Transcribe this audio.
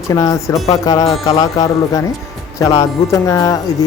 శిల్ప కళాకారులు కానీ చాలా అద్భుతంగా ఇది.